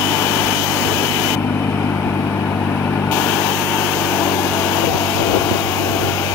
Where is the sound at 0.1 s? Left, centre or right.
Left.